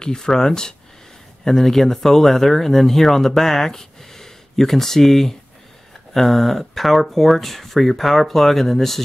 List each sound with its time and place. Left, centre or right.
0.0 s speech: centre